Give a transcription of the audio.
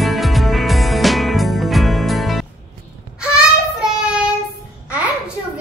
Hi friends, I am.